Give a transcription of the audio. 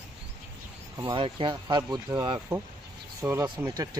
हमारे यहाँ हर बुधवार को 1600 मीटर।